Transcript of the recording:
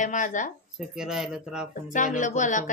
माझा. सुखी राहिलं तर आपण चांगलं बोला.